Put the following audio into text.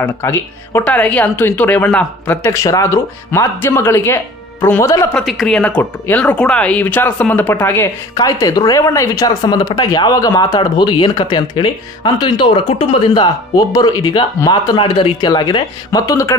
ಕಾರಣಕ್ಕಾಗಿ ಒಟ್ಟಾರೆಯಾಗಿ ಅಂತೂ ಇಂತೂ ರೇವಣ್ಣ ಪ್ರತ್ಯಕ್ಷರಾದರು, ಮಾಧ್ಯಮಗಳಿಗೆ ಮೊದಲ ಪ್ರತಿಕ್ರಿಯೆಯನ್ನು ಕೊಟ್ಟರು. ಎಲ್ಲರೂ ಕೂಡ ಈ ವಿಚಾರಕ್ಕೆ ಸಂಬಂಧಪಟ್ಟ ಹಾಗೆ ಕಾಯ್ತಾ ಇದ್ರು, ರೇವಣ್ಣ ಈ ವಿಚಾರಕ್ಕೆ ಸಂಬಂಧಪಟ್ಟ ಹಾಗೆ ಯಾವಾಗ ಮಾತಾಡಬಹುದು, ಏನು ಕತೆ ಅಂತ ಹೇಳಿ. ಅಂತೂ ಇಂತೂ ಅವರ ಕುಟುಂಬದಿಂದ ಒಬ್ಬರು ಇದೀಗ ಮಾತನಾಡಿದ ರೀತಿಯಲ್ಲಾಗಿದೆ. ಮತ್ತೊಂದು ಕಡೆ.